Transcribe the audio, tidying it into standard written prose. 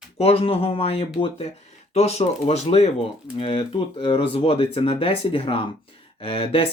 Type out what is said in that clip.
Кожного має бути. То, що важливо, тут розводиться на 10 грам. 10.